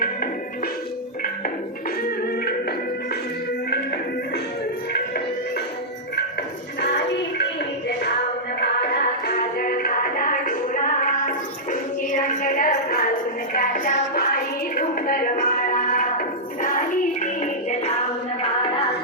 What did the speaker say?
घाली तीज लावून बाळा, काजळ घाला डोळा, उंची अंगड घालून त्याच्या पायी घुंगरमाळा. घाली तीज लावून बाळा.